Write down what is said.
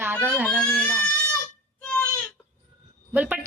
दादा झाला वेडा. बोल.